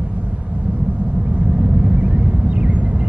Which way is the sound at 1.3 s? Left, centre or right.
Right.